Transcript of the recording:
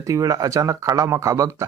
જતી વેળા અચાનક ખાડામાં ખાબકતા.